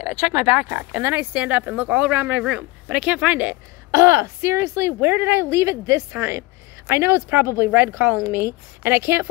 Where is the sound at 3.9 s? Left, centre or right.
Right.